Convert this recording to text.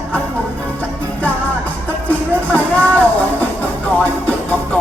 ฮัลโหลจักริจ้าสักทีได้ไหมอ่ะ โอ้ยน้องน้อยน้อง